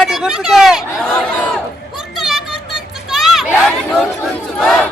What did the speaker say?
గుర్తుకే. గుర్తుల గుర్తుంచుకో.